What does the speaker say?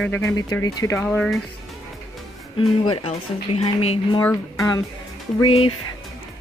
They're going to be $32. What else is behind me? More Reef.